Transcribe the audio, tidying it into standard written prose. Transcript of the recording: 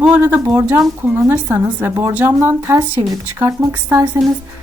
Bu arada borcam kullanırsanız ve borcamdan ters çevirip çıkartmak isterseniz